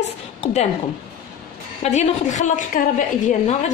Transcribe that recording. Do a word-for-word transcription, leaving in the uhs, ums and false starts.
قدامكم. غادي ناخذ الخلاط الكهربائي ديالنا. غادي.